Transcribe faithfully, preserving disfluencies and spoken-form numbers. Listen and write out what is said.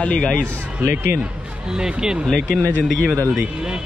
Guys, लेकिन लेकिन लेकिन ने ज़िंदगी बदल दी।